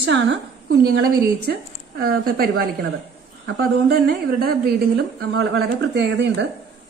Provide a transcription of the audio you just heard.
ആണ് കുഞ്ഞുങ്ങളെ വിരിയിച്ച് പരിപാലിക്കുന്നത്. അപ്പൊ അതുകൊണ്ട് തന്നെ ഇവരുടെ ബ്രീഡിങ്ങിലും വളരെ പ്രത്യേകതയുണ്ട്.